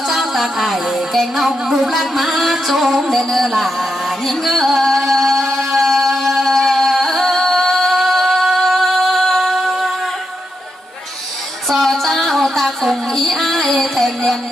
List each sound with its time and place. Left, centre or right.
0.1 s music: centre
11.7 s music: centre